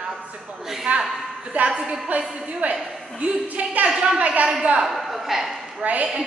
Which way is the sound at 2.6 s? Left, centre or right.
Right.